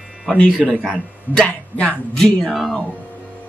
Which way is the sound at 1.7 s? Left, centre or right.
Centre.